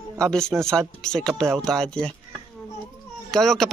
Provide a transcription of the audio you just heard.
अब इसने सब से कपड़ा उतार दिया। करो।